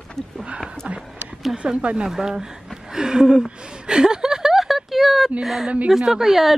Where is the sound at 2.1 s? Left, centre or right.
Centre.